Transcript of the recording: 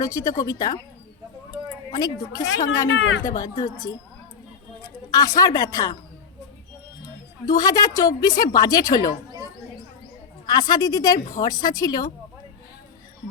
রচিত কবিতা, অনেক দুঃখের সঙ্গে আমি বলতে বাধ্য হচ্ছি। আশার ব্যথা। 2024-এ বাজেট হলো, আশা দিদিদের ভরসা ছিল।